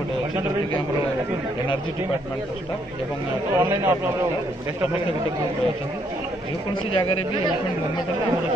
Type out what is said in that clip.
ଅଛି, ଯେଉଁଟାକି ଆମର NRG department staff ଏବଂ ଫରେଷ୍ଟ ଡିପାର୍ଟମେଣ୍ଟ ସମସ୍ତେ ଗୋଟେ ଗ୍ରୁପ୍ରେ ଅଛନ୍ତି। ଯେକୌଣସି ଜାଗାରେ ବି ଏଲିଫେଣ୍ଟ ମୁଭମେଣ୍ଟ ହେଲେ ଆମର।